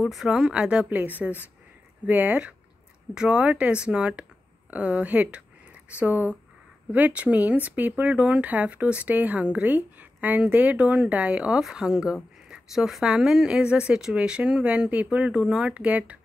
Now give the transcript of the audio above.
From other places where drought is not hit. So which means people don't have to stay hungry and they don't die of hunger. So famine is a situation when people do not get